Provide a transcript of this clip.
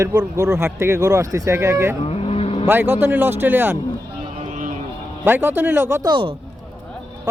এরপর গরুর হাট থেকে গরু আসতেছে একে একে। ভাই কত নিল অস্ট্রেলিয়ান? ভাই কত নিল? কত?